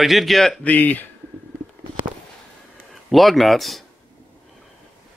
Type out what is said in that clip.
I did get the lug nuts.